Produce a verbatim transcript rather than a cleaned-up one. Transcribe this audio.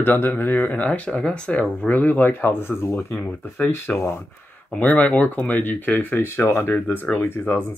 Redundant video, and actually I gotta say I really like how this is looking with the face shield on. I'm wearing my Oracle Made U K face shield under this early two thousands.